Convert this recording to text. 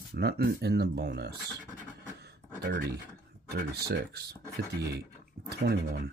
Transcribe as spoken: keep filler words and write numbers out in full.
Nothing in the bonus. thirty, thirty-six, fifty-eight, twenty-one,